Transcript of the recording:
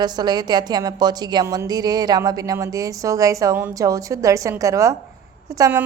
રસ્તો લઈએ. ત્યાંથી અમે પહોંચી ગયા મંદિરે, રામાપીરના મંદિરે. સો ગાઈસ, હવે હું જાઉં છું દર્શન કરવા. તો તમે.